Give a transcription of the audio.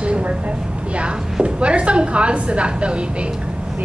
To work there. Yeah. What are some cons to that though, you think?